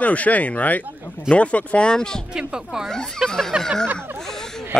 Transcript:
No Shane, right? Okay. Norfolk Farms? Kinfolk Farms.